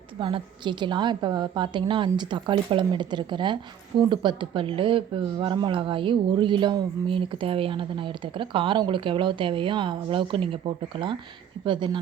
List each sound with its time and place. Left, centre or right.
0.2 s speech: right